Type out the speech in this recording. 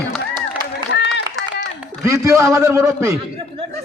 দ্বিতীয় আমাদের মুরব্বী।